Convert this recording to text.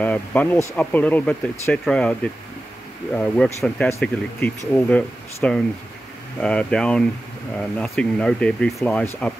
Bundles up a little bit, etc. It works fantastically. It keeps all the stones down. Nothing, no debris flies up.